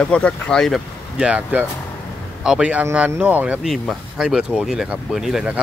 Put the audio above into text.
แล้วก็ถ้าใครแบบอยากจะ เอาไปงานนอกนะครับนี่มาให้เบอร์โทรนี่เลยครับเบอร์นี้เลยนะครับ